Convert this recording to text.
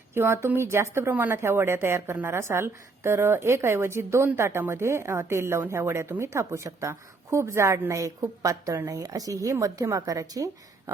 किंवा तुम्ही जास्त प्रमाणात ह्या वड्या तयार करणार असाल तर एक ऐवजी दोन ताटामध्ये तेल लावून ह्या वड्या तुम्ही थापू शकता. खूप जाड नाही, खूप पातळ नाही, अशी ही मध्यम आकाराची.